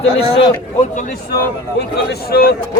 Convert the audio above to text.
3900, 3900, 3900।